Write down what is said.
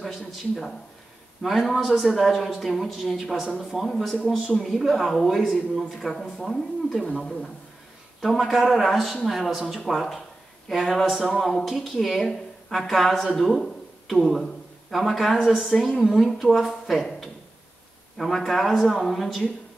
Bastante xingado. Mas numa sociedade onde tem muita gente passando fome, você consumir arroz e não ficar com fome, não tem o menor problema. Então, Makara Rashi, na relação de 4, é a relação ao que é a casa do Tula. É uma casa sem muito afeto. É uma casa onde